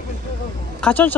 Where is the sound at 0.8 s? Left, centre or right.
Centre.